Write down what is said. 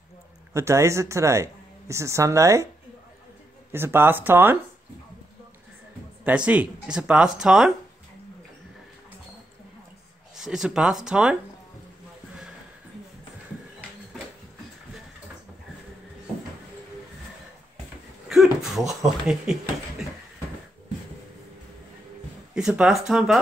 What day is it today? Is it Sunday? Is it bath time? Bazzy, is it bath time? Is it bath time? Good boy. Is it bath time, Bub?